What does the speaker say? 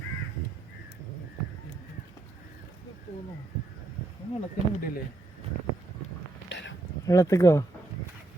വെള്ളത്തിക്കോ?